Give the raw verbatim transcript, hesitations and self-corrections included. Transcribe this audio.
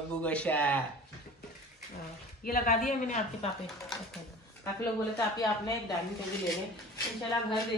ये लगा दिया मैंने आपके पापे। काफी लोग बोले थे आप ही आपने एक डाइनिंग टेबल ले लें, इंशाल्लाह घर।